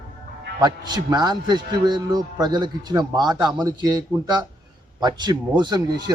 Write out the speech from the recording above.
పచ్చి మేనిఫెస్టోలో ప్రజలకు ఇచ్చిన మాట అమలు చేయకుండా పచ్చి మోసం చేసి.